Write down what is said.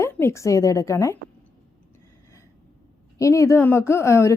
Mix ചെയ്തെടുക്കണേ. ഇനി ഇത് നമുക്ക് ഒരു